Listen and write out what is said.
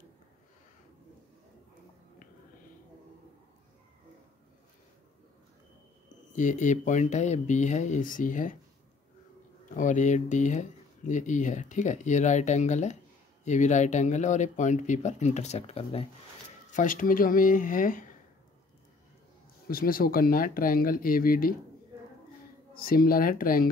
ये ए पॉइंट है, ये बी है, ये सी है और ये डी है, ये ई है, ठीक है। ये राइट एंगल है, ये भी राइट एंगल है और ये पॉइंट पी पर इंटरसेक्ट कर रहे हैं। फर्स्ट में जो हमें है उसमें शो करना है triangle ABD similar है ट्रायंगल।